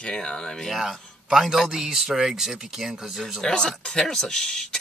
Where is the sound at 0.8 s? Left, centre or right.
Centre.